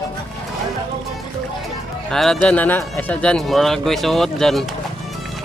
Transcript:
Ara dyan, ana, isa dyan, murag suot dyan.